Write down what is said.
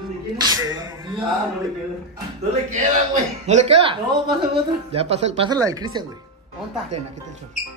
Ah, no le queda. No le queda, güey. ¿No le queda? No, pásame otra. Ya pasa la del Cristian, güey. ¿Dónde está? Ten, aquí está el short.